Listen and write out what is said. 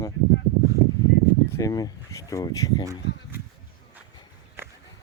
Цими штучками.